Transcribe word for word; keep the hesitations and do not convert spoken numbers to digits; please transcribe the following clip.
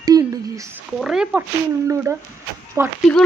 പട്ടിയുണ്ട് ഗീസ്, കുറേ പട്ടികളുണ്ട് ഇവിടെ. പട്ടികൾ.